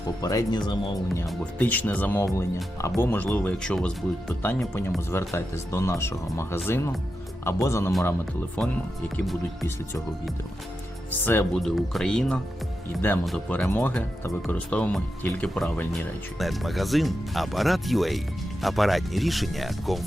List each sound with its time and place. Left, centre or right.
0.2 s speech: centre
11.3 s speech: centre